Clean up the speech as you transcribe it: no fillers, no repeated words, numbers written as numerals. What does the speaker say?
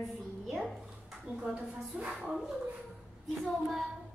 Ervilha, enquanto eu faço o milho. Zomba.